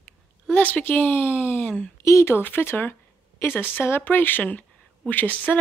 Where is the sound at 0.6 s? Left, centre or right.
Left.